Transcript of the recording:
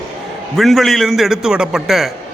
விண்வெளியிலிருந்து எடுத்து விடப்பட்ட.